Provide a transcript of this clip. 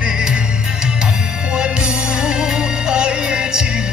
放宽女爱的情。